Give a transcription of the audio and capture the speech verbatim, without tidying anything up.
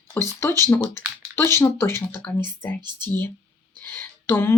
Ось точно, от точно, точно така місцевість є. Тому